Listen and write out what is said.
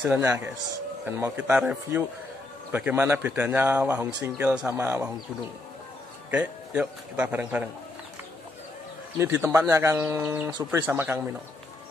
Hasilnya guys. Dan mau kita review bagaimana bedanya wahung singkil sama wahung gunung. Oke, yuk kita bareng-bareng. Ini di tempatnya Kang Supri sama Kang Mino.